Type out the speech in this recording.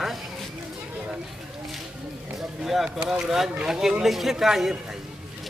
बियाह करब राज। केहू नइखे का ये भाई?